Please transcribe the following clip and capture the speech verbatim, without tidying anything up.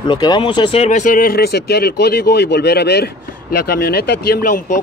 Lo que vamos a hacer va a ser es resetear el código y volver a ver. La camioneta tiembla un poco.